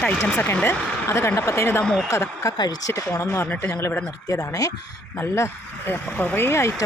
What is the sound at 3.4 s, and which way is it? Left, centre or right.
Speech, left.